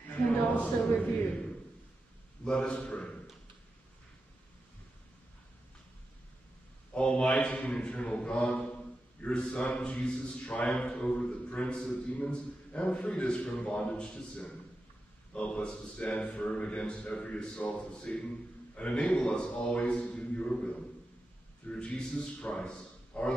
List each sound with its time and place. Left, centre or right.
0.5 s a man's voice: left
2.4 s a man's voice: centre
6.9 s a man's voice: left